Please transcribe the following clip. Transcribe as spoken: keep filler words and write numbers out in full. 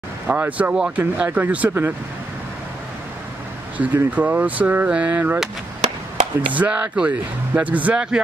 All right, start walking. Act like you're sipping it. She's getting closer and right. Exactly. That's exactly how.